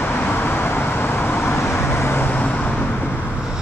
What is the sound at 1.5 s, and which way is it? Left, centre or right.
Vehicle, left.